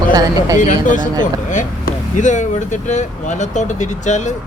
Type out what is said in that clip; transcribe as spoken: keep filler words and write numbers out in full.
ഈ അതിനെ കരിയാൻ തുടങ്ങും രണ്ട് വശത്തും ഉണ്ട്. ഏ? ഇത് എടുത്തിട്ട് വലത്തോട്ട് തിരിച്ചാൽ.